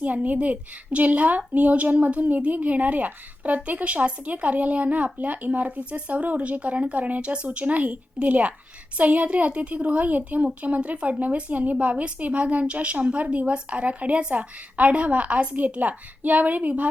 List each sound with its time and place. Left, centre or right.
0.0 s a woman's voice: right